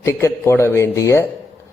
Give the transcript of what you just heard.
Ticket போட வேண்டிய.